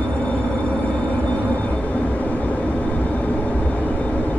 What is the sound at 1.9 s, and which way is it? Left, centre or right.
Vehicle, left.